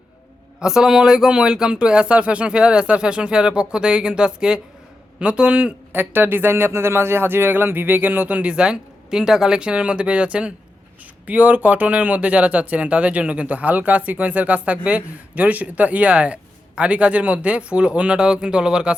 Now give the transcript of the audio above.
আসসালামু আলাইকুম, welcome to SR Fashion Fair. SR Fashion ফেয়ারের পক্ষ থেকে কিন্তু আজকে নতুন একটা ডিজাইন নিয়ে আপনাদের মাঝে হাজির হয়ে গেলাম। বিবেকের নতুন ডিজাইন, তিনটা কালেকশনের মধ্যে পেয়ে যাচ্ছেন। পিওর কটনের মধ্যে যারা চাচ্ছিলেন তাদের জন্য কিন্তু হালকা সিকোয়েন্সের কাজ থাকবে, জরি আরি কাজের মধ্যে ফুল ওড়নাটাও কিন্তু অল ওভার কাজ।